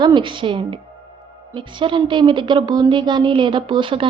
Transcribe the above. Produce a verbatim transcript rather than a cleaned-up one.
Mix చేయండి. Mixture అంటే మీ దగ్గర బూందీ కానీ లేదా పూస కానీ.